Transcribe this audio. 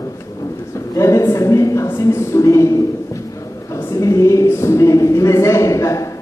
ده بنسميه التقسيم الثنائي. التقسيم الايه؟ الثنائي، دي مذاهب بقى.